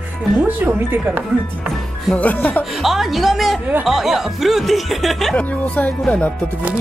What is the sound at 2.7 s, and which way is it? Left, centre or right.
Speech, centre.